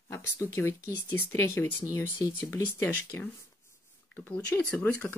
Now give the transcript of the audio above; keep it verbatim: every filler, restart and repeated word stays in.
обстукивать кисти и стряхивать с нее все эти блестяшки, то получается вроде как.